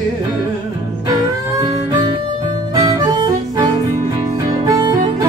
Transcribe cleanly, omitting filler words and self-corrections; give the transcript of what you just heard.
(no speech)